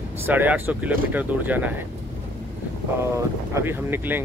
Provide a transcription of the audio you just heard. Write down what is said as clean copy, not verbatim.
850 kilometre दूर जाना है। और अभी हम निकलेंगे।